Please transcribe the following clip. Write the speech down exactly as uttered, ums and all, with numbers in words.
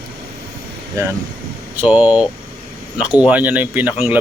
Yan. So nakuha niya na yung pinakang.